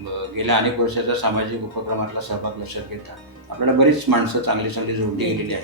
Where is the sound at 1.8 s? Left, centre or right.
Right.